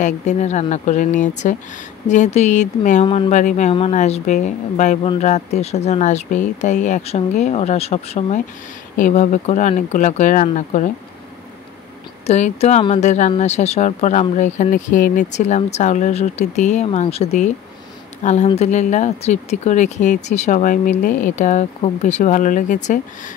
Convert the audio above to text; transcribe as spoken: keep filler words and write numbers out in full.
একদিনে রান্না করে নিয়েছে। যেহেতু ঈদ, মেহমান বাড়ি মেহমান আসবে, ভাই বোনরা আত্মীয় স্বজন আসবেই, তাই একসঙ্গে ওরা সবসময় এইভাবে করে অনেকগুলো করে রান্না করে। তো এই তো আমাদের রান্না শেষ হওয়ার পর আমরা এখানে খেয়ে নিচ্ছিলাম চাউলের রুটি দিয়ে মাংস দিয়ে। আলহামদুলিল্লাহ তৃপ্তি করে খেয়েছি সবাই মিলে, এটা খুব বেশি ভালো লেগেছে।